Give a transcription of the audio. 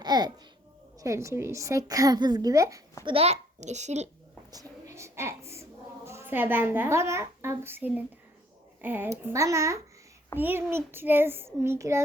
Evet. Şöyle çevirirsek karpuz gibi. Bu da yeşil. Evet. Sıra bende. Bana, bu senin. Evet. Bana bir mikro.